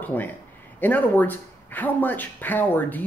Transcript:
Plant. In other words, how much power do